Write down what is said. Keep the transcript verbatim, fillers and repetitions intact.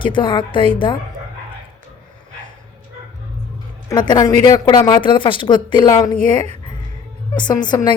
ಕಿತ್ತು ಹಾಕ್ತಾ ಇದ್ದ. ಮತ್ತು ನಾನು ವೀಡಿಯೋ ಕೂಡ ಮಾಡ್ತಿರೋದು ಫಸ್ಟ್ ಗೊತ್ತಿಲ್ಲ ಅವನಿಗೆ, ಸುಮ್ಮ ಸುಮ್ಮನೆ.